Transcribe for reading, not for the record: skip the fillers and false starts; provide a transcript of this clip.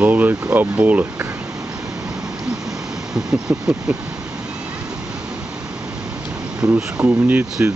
Lolek a Bolek. Průzkumníci.